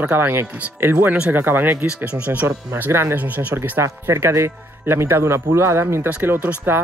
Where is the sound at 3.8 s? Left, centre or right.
Right.